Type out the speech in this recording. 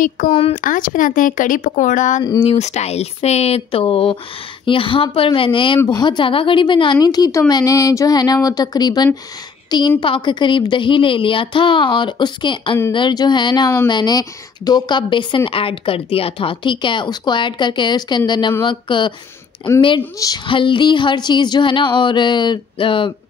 आज बनाते हैं कढ़ी पकौड़ा न्यू स्टाइल से। तो यहाँ पर मैंने बहुत ज़्यादा कढ़ी बनानी थी, तो मैंने जो है ना वो तकरीबन 3 पाव के करीब दही ले लिया था और उसके अंदर जो है ना वो मैंने 2 कप बेसन ऐड कर दिया था। ठीक है, उसको ऐड करके उसके अंदर नमक, मिर्च, हल्दी, हर चीज़ जो है ना और।